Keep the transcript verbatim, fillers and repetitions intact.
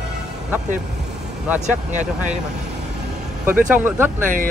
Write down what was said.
Lắp thêm loa check nghe cho hay đấy mà. Phần bên trong nội thất này.